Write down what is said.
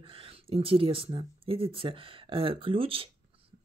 Интересно. Видите, ключ.